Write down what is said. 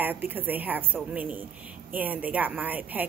Because they have so many, and they got my package.